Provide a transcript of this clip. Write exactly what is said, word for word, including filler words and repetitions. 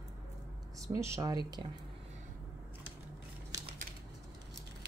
Смешарики.